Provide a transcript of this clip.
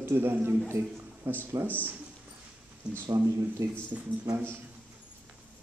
Satvedanji will take first class, and Swamiji will take second class.